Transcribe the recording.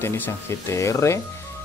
Nissan GTR.